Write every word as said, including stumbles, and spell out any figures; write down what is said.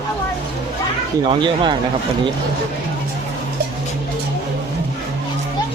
พี่น้องเยอะมากนะครับวันนี้